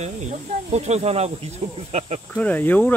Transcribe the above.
소천산하고 이쪽산. 그래, 여울.